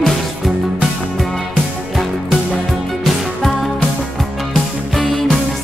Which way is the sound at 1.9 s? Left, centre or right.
Centre.